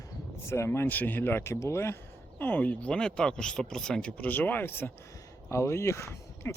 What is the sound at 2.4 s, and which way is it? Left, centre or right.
Speech, left.